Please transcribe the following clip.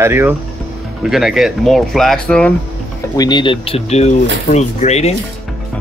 Patio. We're gonna get more flagstone. We needed to do improved grading.